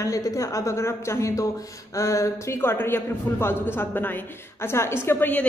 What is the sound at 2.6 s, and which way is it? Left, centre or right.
A woman's voice, left.